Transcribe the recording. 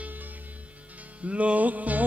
Los.